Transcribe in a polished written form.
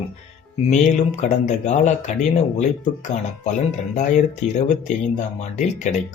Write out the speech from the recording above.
மேலும் கடந்த கால கடின உழைப்புக்கான பலன் 2025ஆம் ஆண்டில் கிடைக்கும்.